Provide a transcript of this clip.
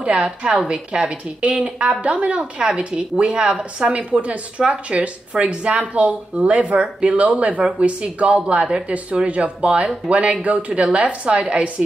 That pelvic cavity. In abdominal cavity, we have some important structures. For example, liver. Below liver, we see gallbladder, the storage of bile. When I go to the left side, I see